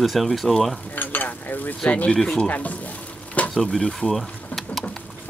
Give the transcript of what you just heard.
To 7 weeks old, ah. Yeah, I replenish beautiful. Three times. Yeah. So beautiful, ah.